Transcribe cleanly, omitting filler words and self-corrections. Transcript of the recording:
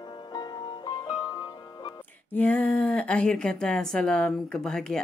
Ya, akhir kata salam kebahagiaan.